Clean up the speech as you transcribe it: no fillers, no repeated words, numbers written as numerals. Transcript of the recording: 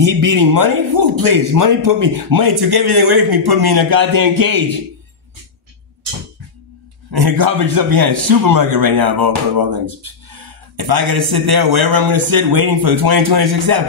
He beating money? Oh, please. Money took everything away from me, put me in a goddamn cage. And the garbage is up behind a supermarket right now, of all things. If I gotta sit there, wherever I'm gonna sit, waiting for the 2026 happen.